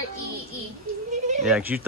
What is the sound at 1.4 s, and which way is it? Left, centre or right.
Speech, centre.